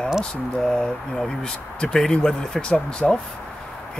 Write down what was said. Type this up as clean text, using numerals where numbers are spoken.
House, and he was debating whether to fix it up himself.